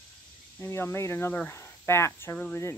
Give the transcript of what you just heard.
Maybe I made another batch. I really didn't